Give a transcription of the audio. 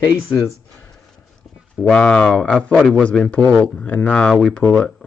Cases. Wow, I thought it was being pulled, and now we pull it.